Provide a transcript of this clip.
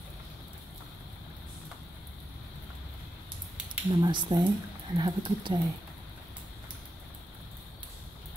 Namaste and have a good day.